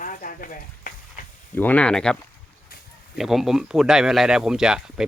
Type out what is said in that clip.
อยู่ข้างหน้านะครับ เดี๋ยวผมพูดได้ไม่เป็นไรแต่ผมจะไป